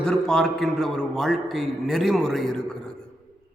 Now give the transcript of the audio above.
எதிர்பார்க்கின்ற ஒரு வாழ்க்கை நெறிமுறை இருக்கிறது.